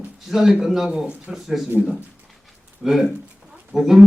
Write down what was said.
시사회 끝나고 철수했습니다. 왜? 보건.